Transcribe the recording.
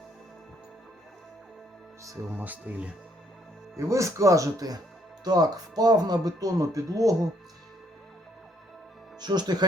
Все в мастилі. І ви скажете: так, впав на бетонну підлогу. Що ж ти